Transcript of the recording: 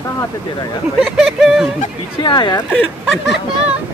हाथ है तेरा यार भाई, पीछे आ यार।